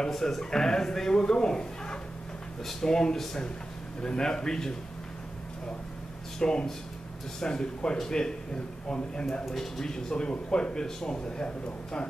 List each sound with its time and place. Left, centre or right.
0.2 s speech: centre
6.4 s speech: centre
9.5 s speech: centre